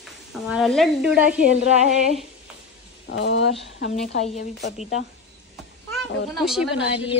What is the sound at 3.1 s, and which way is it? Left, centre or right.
Speech, left.